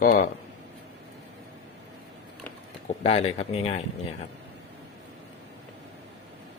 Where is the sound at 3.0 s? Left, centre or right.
Left.